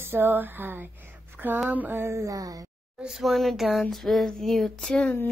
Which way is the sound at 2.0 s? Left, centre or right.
Right.